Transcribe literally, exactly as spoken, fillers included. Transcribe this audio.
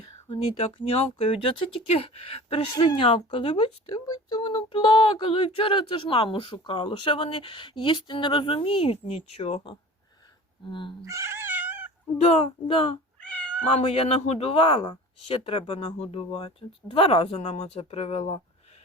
Вони так нявкають. Оце тільки прийшли, нявкали. Бачите, бачите, воно плакало. І вчора це ж маму шукало. Ще вони їсти не розуміють нічого. М. Да, да. Маму я нагодувала, ще треба нагодувати. От два рази нам оце привела.